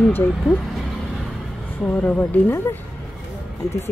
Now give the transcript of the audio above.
Jaipur for our dinner. And this